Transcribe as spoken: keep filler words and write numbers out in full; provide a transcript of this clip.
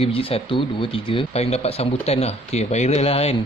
Biji satu, dua, tiga. Paling dapat sambutan lah. Okay, viral lah kan.